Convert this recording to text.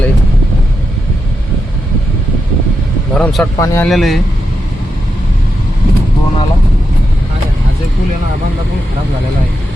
भरमसाठ पाणी आलेलं आहे दोनाला. आणि हा जे पूल आहे ना, हा बांधला पूल खराब झालेला आहे.